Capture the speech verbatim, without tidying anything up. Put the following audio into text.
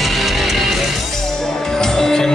How can